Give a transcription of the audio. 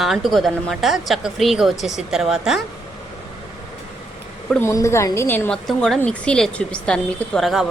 అంటుకోదన్నమాట, చక్కగా ఫ్రీగా వచ్చేసిన తర్వాత. ఇప్పుడు ముందుగా అండి నేను మొత్తం కూడా మిక్సీలో చూపిస్తాను మీకు త్వరగా.